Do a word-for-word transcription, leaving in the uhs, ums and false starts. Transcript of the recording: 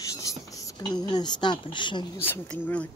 Just gonna stop and show you something really.